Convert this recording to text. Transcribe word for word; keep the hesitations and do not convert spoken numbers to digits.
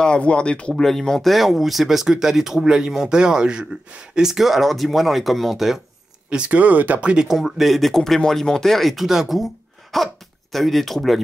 Avoir des troubles alimentaires ou c'est parce que tu as des troubles alimentaires? Je... Est-ce que, alors dis-moi dans les commentaires, est-ce que tu as pris des, com- des, des compléments alimentaires et tout d'un coup, hop, tu as eu des troubles alimentaires?